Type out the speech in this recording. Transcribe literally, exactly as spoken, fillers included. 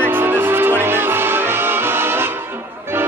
And this is twenty minutes.